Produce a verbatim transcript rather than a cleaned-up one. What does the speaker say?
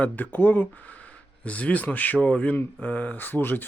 Декору. Звісно, що він е, служить.